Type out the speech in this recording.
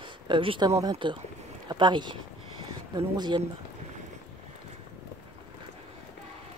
Juste avant 20h, à Paris, dans le 11e.